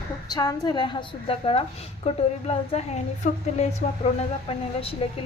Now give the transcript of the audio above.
खूप छान झाला आहे हा सुद्धा गळा. कटोरी ब्लाऊज आहे आणि फक्त लेस वापरूनच आपण याला शिलाई केली.